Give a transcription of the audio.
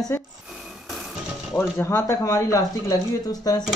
से, और जहाँ तक हमारी इलास्टिक लगी हुई है तो उस तरह से।